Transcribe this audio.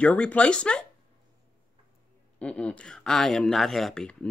Your replacement? I am not happy.